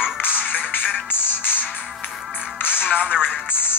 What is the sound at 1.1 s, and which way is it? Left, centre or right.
Music, left.